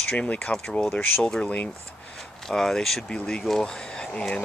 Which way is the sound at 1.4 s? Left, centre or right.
Left.